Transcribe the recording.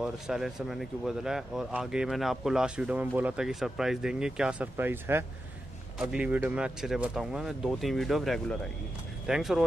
और साइलेंसर मैंने क्यों बदला है। और आगे मैंने आपको लास्ट वीडियो में बोला था कि सरप्राइज़ देंगे, क्या सरप्राइज़ है अगली वीडियो में अच्छे से बताऊंगा मैं। 2-3 वीडियो अब रेगुलर आएगी। Thanks for.